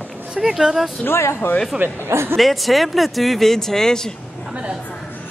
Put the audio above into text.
Så vi har glædet os. Så nu har jeg høje forventninger. Le Temple du Vintage. Jamen altså.